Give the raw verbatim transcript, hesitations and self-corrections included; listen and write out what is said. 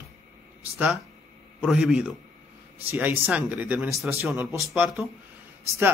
Está prohibido. Si hay sangre de menstruación o el posparto, está.